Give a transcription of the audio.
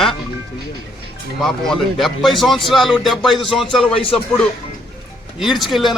పాపం వాళ్ళు 70 సంవత్సరాలు 75 సంవత్సరాల వయసు అప్పుడు ఈడ్చుకెళ్ళాను.